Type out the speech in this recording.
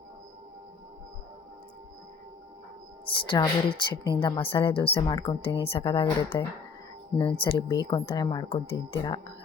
Strawberry ಚಟ್ನಿಯಿಂದ masala dosa ಮಾಡ್ಕೊತೀನಿ, ಸಖತ್ತಾಗಿರುತ್ತೆ. ಇನ್ನೊಂದು ಸರಿ ಬೇಕು ಅಂತಲೇ ಮಾಡ್ಕೊಂಡು ತಿಂತೀರ.